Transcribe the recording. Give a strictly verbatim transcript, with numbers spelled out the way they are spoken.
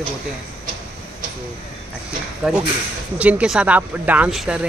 होते हैं, तो एक्टिंग कर ही लेंगे। जिनके साथ आप डांस कर रहे।